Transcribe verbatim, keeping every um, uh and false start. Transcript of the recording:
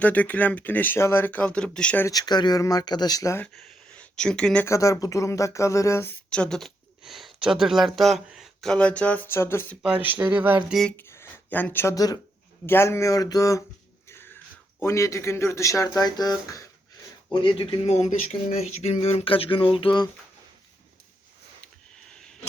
Burada dökülen bütün eşyaları kaldırıp dışarı çıkarıyorum arkadaşlar. Çünkü ne kadar bu durumda kalırız. Çadır, çadırlarda kalacağız. Çadır siparişleri verdik. Yani çadır gelmiyordu. on yedi gündür dışarıdaydık. on yedi gün mü on beş gün mü hiç bilmiyorum kaç gün oldu.